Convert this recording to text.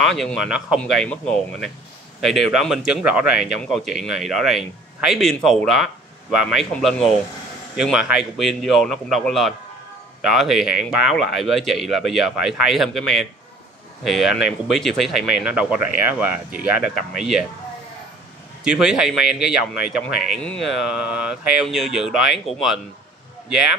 Nhưng mà nó không gây mất nguồn anh em. Thì điều đó minh chứng rõ ràng trong câu chuyện này, rõ ràng thấy pin phù đó và máy không lên nguồn, nhưng mà thay cục pin vô nó cũng đâu có lên. Đó thì hãng báo lại với chị là bây giờ phải thay thêm cái main. Thì anh em cũng biết chi phí thay main nó đâu có rẻ, và chị gái đã cầm máy về. Chi phí thay main cái dòng này trong hãng theo như dự đoán của mình, giá.